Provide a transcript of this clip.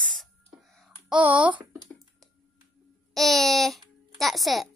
O, A. That's it.